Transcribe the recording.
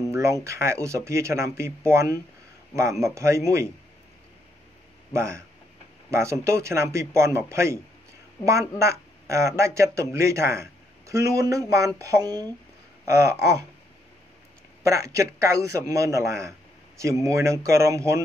ឡុងខែឧសភាឆ្នាំ2000បាទ21បាទសំទោសឆ្នាំ2020បានដាក់ដាច់ចិត្តទម្លាយថា ខ្លួននឹងបានផុងអស់ប្រាក់ជិត90ម៉ឺនដុល្លារជាមួយនឹងក្រុមហ៊ុន។